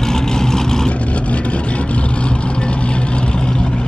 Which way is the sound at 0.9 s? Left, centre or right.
Left.